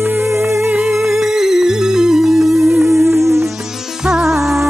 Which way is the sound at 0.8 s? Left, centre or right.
Centre.